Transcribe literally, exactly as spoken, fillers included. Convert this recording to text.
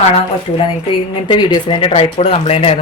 കാണാൻ പറ്റൂല നിങ്ങൾക്ക് ഇങ്ങനത്തെ വീഡിയോസിൽ. എന്റെ ട്രൈപ്പോഡ് കംപ്ലൈന്റ് ആയിരുന്നു.